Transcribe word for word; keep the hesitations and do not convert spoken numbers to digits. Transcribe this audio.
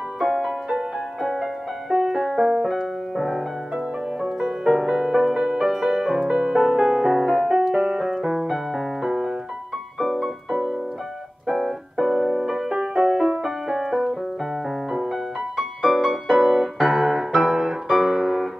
(no speech)